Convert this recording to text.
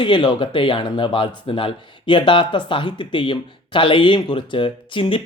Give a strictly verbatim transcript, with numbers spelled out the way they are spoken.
ലോകത്തെയാണെന്ന് വാദിച്ചതിനാൽ യഥാർത്ഥ സാഹിത്യത്തെയും കലയെയും കുറിച്ച് ചിന്തി.